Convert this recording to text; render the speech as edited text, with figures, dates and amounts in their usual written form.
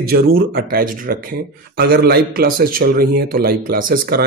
जरूर अटैच्ड रखें। अगर लाइव क्लासेस चल रही हैं तो लाइव क्लासेस कराएं।